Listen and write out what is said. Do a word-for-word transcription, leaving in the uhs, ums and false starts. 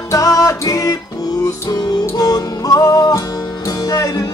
Tagipusuon mo.